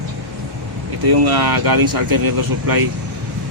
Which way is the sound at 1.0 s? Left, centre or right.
Right.